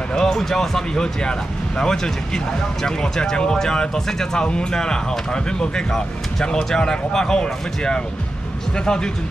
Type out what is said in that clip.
好，阮遮我啥物好食啦？来，我招一紧，上五只，上五只，大细只差分分啊啦吼，逐个片无计较，上五只来500块有人欲食无？一只透抽。